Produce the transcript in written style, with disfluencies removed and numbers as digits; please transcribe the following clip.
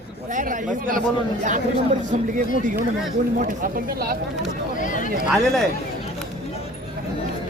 बस त्याला बोलून. 11 नंबरची संपली की एक मोठी घेऊ ना मग, दोन्ही मोठे. आलेलं आहे.